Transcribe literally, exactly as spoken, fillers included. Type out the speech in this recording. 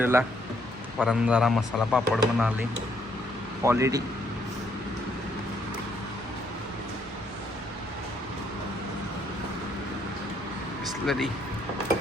परत जरा मसाला पापड बनाले क्वालिटी. बिसलेरी.